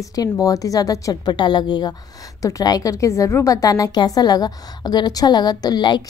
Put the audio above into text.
And बहुत ही ज़्यादा चटपटा लगेगा। तो ट्राई करके ज़रूर बताना कैसा लगा। अगर अच्छा लगा तो लाइक।